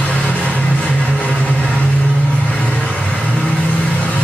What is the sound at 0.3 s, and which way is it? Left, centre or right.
Vehicle, left.